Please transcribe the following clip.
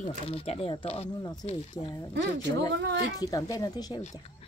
Nyuam qhuav mus cav dej los tau ob hnub no xwb ces ít khi tom ntej no thiab seb ua cas.